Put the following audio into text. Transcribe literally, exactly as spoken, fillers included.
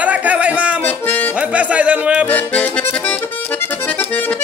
Para que bailamos, a empezar de nuevo.